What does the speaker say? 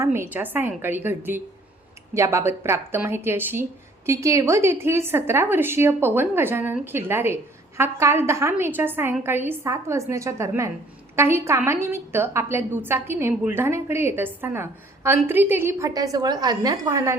मेच्या सायंकाळी घडली. याबाबत प्राप्त माहिती अशी की केळवद येथील 17 वर्षीय पवन गजानन खिल्लारे हा काल 10 मेच्या सायंकाळी 7 वाजण्याच्या दरम्यान काही कामानिमित्त आपल्या दुचाकीने बुलढाण्याकडे येत असताना अंत्रीतेली फाट्याजवळ अज्ञात वाहनाने.